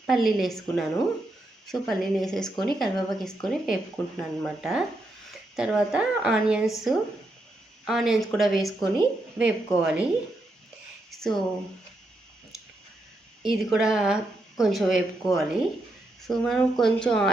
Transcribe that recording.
పల్లీలు వేసుకున్నాను. సో పల్లీలు వేసేసుకొని కరివేపాకు వేసుకొని వేపుకుంటున్నాను అనమాట. తర్వాత ఆనియన్స్ కూడా వేసుకొని వేపుకోవాలి. సో ఇది కూడా కొంచెం వేపుకోవాలి. సో మనం కొంచెం.